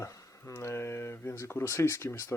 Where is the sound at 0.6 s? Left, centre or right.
Left.